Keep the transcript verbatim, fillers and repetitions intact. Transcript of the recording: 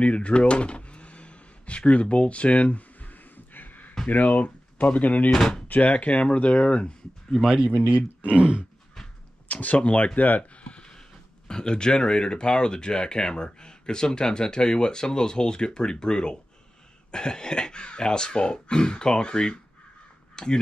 Need a drill to screw the bolts in. You know, probably gonna need a jackhammer there, and you might even need something like that, a generator to power the jackhammer, 'cause sometimes I tell you what, some of those holes get pretty brutal. Asphalt, concrete, you